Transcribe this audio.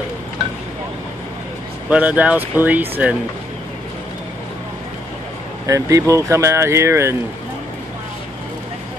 But Dallas police and people come out here and.